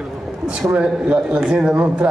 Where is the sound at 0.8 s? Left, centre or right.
Centre.